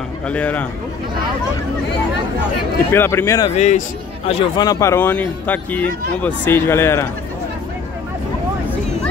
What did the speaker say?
Galera. E pela primeira vez, a Giovanna Paroni tá aqui com vocês, galera.